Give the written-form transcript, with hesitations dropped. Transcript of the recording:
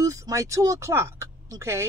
My 2 o'clock, okay?